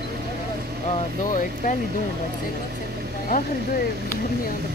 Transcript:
दो, एक पहली दो बची, आखिरी दो।